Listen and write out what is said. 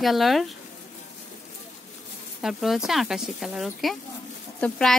Colour, তারপর হচ্ছে আকাশি কালার। ওকে, তো প্রাইস।